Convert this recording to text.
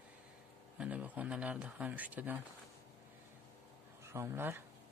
Mana bu xonalarda ham 3 tadan romlar.